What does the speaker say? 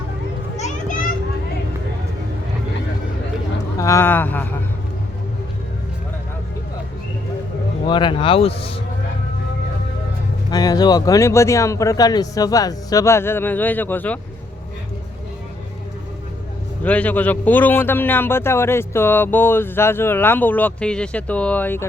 હા હા હા, વોરન હાઉસ. અહીંયા જો ઘણી બધી આમ પ્રકારની સભા છે, તમે જોઈ શકો છો, જોઈ શકો છો. પૂરું હું તમને આમ બતાવવા રહીશ તો બહુ ઝાઝો લાંબો બ્લોગ થઈ જશે, તો એ.